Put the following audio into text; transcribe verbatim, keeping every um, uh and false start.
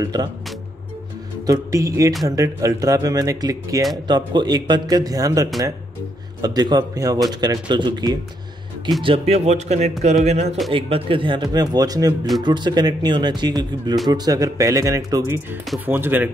Ultra. तो T eight hundred ultra पे मैंने क्लिक किया है। तो आपको एक बात का ध्यान रखना है, अब देखो आप यहाँ वॉच कनेक्ट हो चुकी है, कि जब भी आप वॉच कनेक्ट करोगे ना तो एक बात का ध्यान रखना है, वॉच ने ब्लूटूथ से कनेक्ट नहीं होना चाहिए, क्योंकि ब्लूटूथ से अगर पहले कनेक्ट होगी तो फ़ोन से कनेक्ट।